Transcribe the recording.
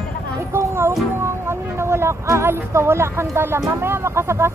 Ikaw nga, huwag mo nga ano na wala, aalis ka, wala kang dala. Mamaya makasagas.